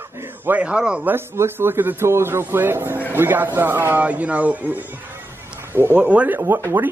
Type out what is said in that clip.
Wait, hold on. Let's look at the tools real quick. We got the, you know, what are